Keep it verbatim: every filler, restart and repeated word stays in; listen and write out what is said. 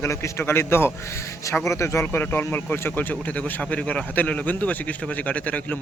গেল কৃষ্ণকালীর দহ। সাগরতে জল করে টলমল করছে করছে উঠে দেখো সাপের ঘরে হাতে লইল বিন্দুবাসী কৃষ্ণবাসী ঘাটেতে রাখিল।